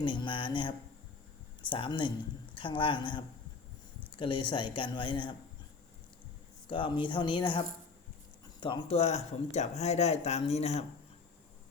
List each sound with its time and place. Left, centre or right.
0.0 s speech: left
1.7 s speech: left
6.7 s speech: left
8.6 s speech: left